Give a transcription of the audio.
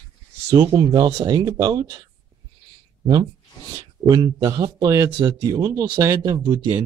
So rum wäre es eingebaut. Ne? Und da habt ihr jetzt die Unterseite, wo die